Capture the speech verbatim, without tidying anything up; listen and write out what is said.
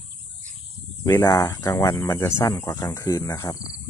เวลากลางวันมันจะสั้นกว่ากลางคืนนะครับ